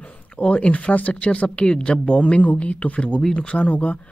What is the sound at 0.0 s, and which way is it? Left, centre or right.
Speech, left.